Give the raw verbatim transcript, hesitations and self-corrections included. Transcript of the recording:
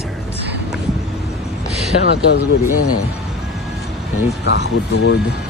Chama aquelas gurias, né? Aí, carro doido.